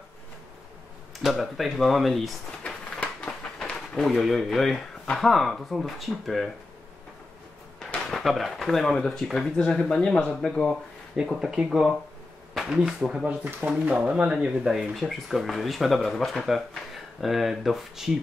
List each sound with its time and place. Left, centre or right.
1.2 s speech: centre
2.6 s a sound: centre
3.9 s speech: centre
8.1 s speech: centre
11.1 s speech: centre
14.6 s speech: centre